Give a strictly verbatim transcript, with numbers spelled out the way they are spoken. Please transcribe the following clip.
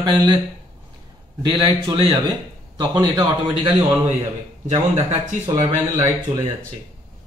প্যানেলে day light চলে যাবে, তখন এটা অটোমেটিক্যালি অন হয়ে যাবে। যেমন দেখাচ্ছি, সোলার প্যানেলের লাইট চলে যাচ্ছে।